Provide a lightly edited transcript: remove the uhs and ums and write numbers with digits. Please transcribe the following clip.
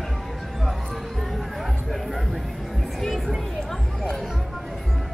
Excuse me.